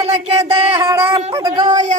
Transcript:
ᱠᱮᱫᱮ ᱦᱟᱲᱟᱢ ᱯᱟᱴᱜᱚᱭ᱾